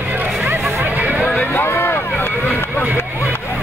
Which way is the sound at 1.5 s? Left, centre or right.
Left.